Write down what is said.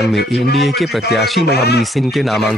में एनडीए के प्रत्याशी महाबली सिंह के नामांकन।